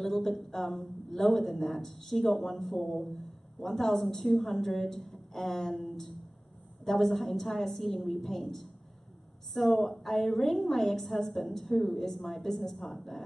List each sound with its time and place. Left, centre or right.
0.0 s a woman's voice: centre
2.8 s speech: left
3.1 s a woman's voice: centre